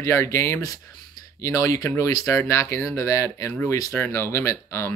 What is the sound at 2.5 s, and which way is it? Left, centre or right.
Speech, left.